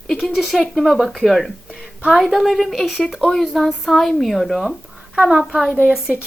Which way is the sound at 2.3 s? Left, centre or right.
Centre.